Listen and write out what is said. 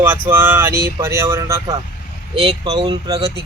वाचवा आणि पर्यावरण राखा, एक पाऊल प्रगती.